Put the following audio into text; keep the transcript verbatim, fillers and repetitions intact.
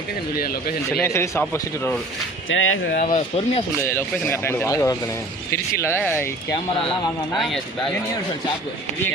Location சொல்லி, location. Chennai Silks opposite road. Chennai, பொறுமையாக சொல்லு, லொக்கேஷன் கரெக்டாக. வாங்க வரதானே. திருச்சியில் கேமராலாம் வாங்கினா வாங்கியாச்சு, bag. Universal shop.